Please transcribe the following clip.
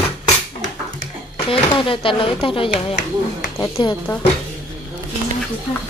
Thế ta rồi ta lối ta rồi giờ ạ. Ta thừa to.